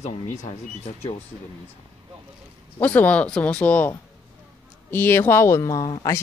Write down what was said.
这种迷彩是比较旧式的迷彩。为什么？怎么说？伊的花纹吗？还是？